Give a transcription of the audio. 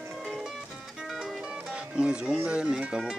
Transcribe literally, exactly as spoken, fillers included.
Mwizunga ne kaboko.